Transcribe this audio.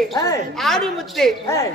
ஆடிமுத்து.